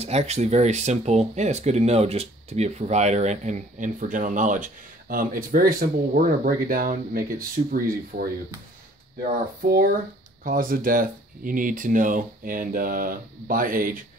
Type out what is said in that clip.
It's actually very simple, and it's good to know just to be a provider and for general knowledge. It's very simple. We're going to break it down, make it super easy for you. There are four causes of death you need to know, and by age.